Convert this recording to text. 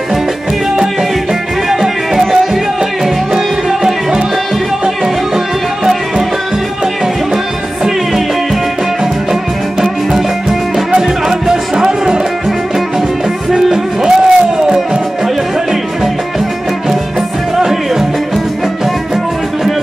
اللي ما عنده شعر سلفو. هيا خليل سي إبراهيم.